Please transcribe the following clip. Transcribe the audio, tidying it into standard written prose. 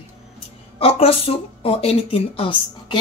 Okra soup or anything else, okay?